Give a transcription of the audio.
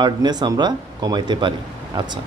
Hardness আমরা কমাইতে পারি। আচ্ছা।